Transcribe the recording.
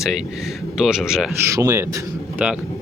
Цей теж вже шумить. Так.